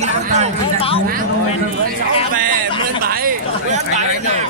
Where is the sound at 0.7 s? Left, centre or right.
Centre.